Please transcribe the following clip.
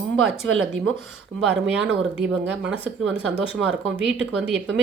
ரொம்ப அச்சுவெல்ல தீபம் ரொம்ப அருமையான ஒரு தீபங்க. மனசுக்கு வந்து சந்தோஷமாக இருக்கும். வீட்டுக்கு வந்து எப்பவுமே.